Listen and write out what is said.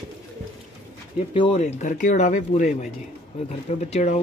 ये प्योर है, घर के उड़ावे पूरे हैं भाई जी। और घर पे बच्चे उड़ाओ।